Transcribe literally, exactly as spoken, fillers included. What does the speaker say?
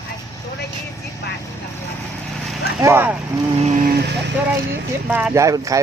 ตัวละยี่สิบบาทนี่กับ บ่อืม ตัวละยี่สิบบาท ยายเป็นขาย